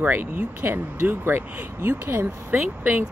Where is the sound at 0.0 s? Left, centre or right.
Right.